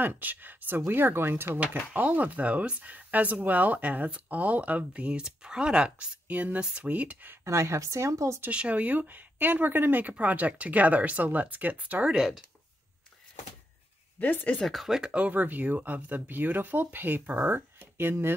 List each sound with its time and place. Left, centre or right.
0.0 s speech: right
2.0 s speech: right
5.2 s speech: centre
7.4 s speech: right
8.5 s speech: right
12.2 s speech: centre
14.2 s speech: left
14.6 s speech: centre
14.9 s speech: centre
15.1 s speech: right